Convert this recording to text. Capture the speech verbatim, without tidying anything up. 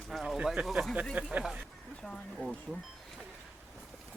Ha, olay bu. Olsun.